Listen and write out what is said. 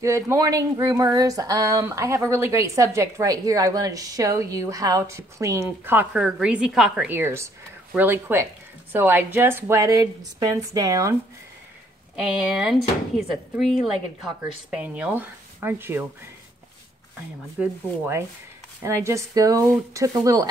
Good morning, groomers. I have a really great subject right here. I wanted to show you how to clean greasy cocker ears really quick. So I just wetted Spence down, and he's a three-legged Cocker Spaniel, aren't you? I am a good boy. And I just took a little